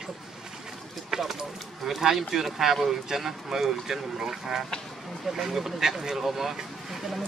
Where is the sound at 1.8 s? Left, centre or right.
Centre.